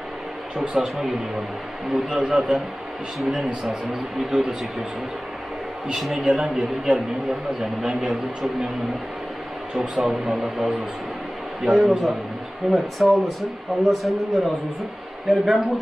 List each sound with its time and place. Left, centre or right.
0.6 s a man's voice: centre
5.9 s a man's voice: centre
9.9 s a man's voice: centre